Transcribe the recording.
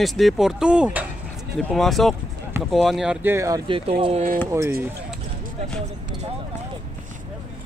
SD 4-2. Hindi pumasok. Nakuha ni RJ. RJ to, oy.